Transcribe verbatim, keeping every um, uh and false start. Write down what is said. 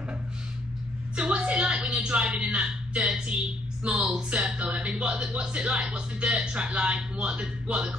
So what's it like when you're driving in that dirty small circle? I mean, what what's it like? What's the dirt track like? And what the what are the